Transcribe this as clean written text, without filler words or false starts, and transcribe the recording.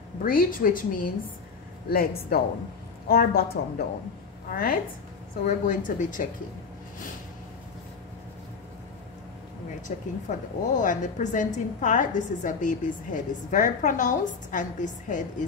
Breech, which means legs down or bottom down. All right, so we're going to be checking. We're checking for the, oh, and the presenting part, this is a baby's head. It's very pronounced, and this head is